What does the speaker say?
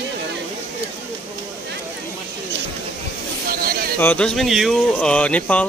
दर्शकवृन्द, यो Nepal.